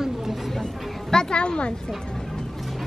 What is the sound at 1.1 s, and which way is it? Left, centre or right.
Speech, left.